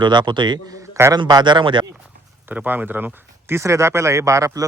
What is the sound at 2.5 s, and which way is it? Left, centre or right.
Speech, right.